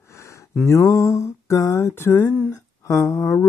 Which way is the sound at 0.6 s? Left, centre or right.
Left.